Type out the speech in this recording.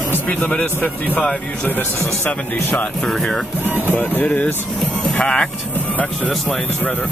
Speed limit is 55. Usually this is a 70 shot through here, but it is packed. Actually, this lane is rather